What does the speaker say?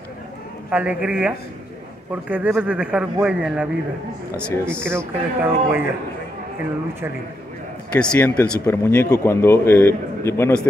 Alegría, porque debes de dejar huella en la vida. Así es. Y creo que he dejado huella en la lucha libre. ¿Qué siente el Supermuñeco cuando, bueno,